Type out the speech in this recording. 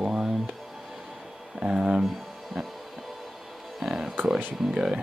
Rewind. And of course you can go.